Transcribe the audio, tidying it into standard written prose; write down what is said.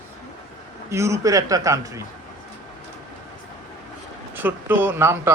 ইউরোপের একটা কান্ট্রি। ছোট্ট নামটা।